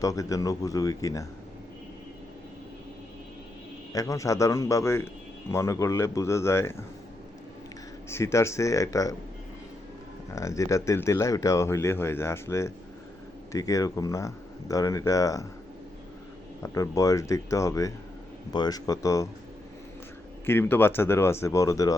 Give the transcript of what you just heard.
ত্বকের জন্য উপযোগী কিনা। এখন সাধারণভাবে মনে করলে বোঝা যায় সীতার চেয়ে একটা যেটা তেলতেলায় ওটা হইলে হয়ে যায়। আসলে ঠিক এরকম না। ধরেন এটা আপনার বয়স দেখতে হবে, বয়স কত। ক্রিম তো বাচ্চাদেরও আছে, বড়দেরও।